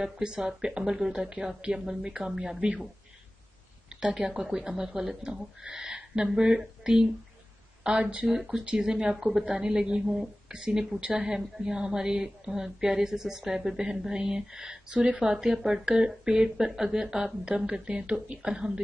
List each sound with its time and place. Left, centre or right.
0.0 s a woman's voice: centre
4.1 s a woman's voice: centre
8.3 s a woman's voice: centre; by 18.7 s right